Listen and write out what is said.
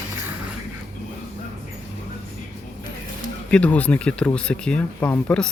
Підгузники, трусики, Pampers.